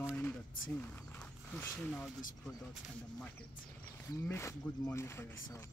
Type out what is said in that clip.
Join the team pushing out this product in the market. Make good money for yourself.